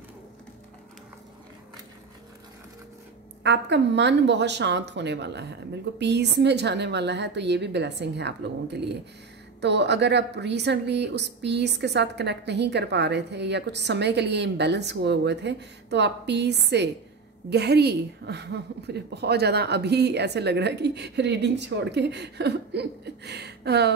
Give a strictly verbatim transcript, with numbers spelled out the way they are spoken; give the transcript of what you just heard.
आपका मन बहुत शांत होने वाला है, बिल्कुल पीस में जाने वाला है, तो ये भी ब्लेसिंग है आप लोगों के लिए। तो अगर आप रिसेंटली उस पीस के साथ कनेक्ट नहीं कर पा रहे थे या कुछ समय के लिए इम्बैलेंस हुए हुए थे, तो आप पीस से गहरी, मुझे बहुत ज़्यादा अभी ऐसे लग रहा है कि रीडिंग छोड़ के।